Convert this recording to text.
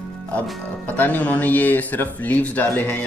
अब पता नहीं उन्होंने ये सिर्फ लीव्स डाले हैं।